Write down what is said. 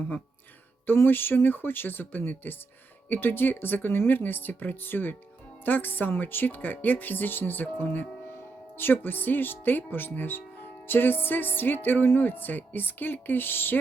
Тому що не хоче зупинитись, і тоді закономірності працюють так само чітко, як фізичні закони. Що посієш, те й пожнеш. Через це світ і руйнується, і скільки ще.